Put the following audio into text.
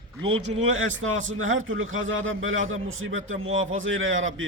Yolculuğu esnasında her türlü kazadan, beladan, musibetten muhafaza eyle ya Rabbi.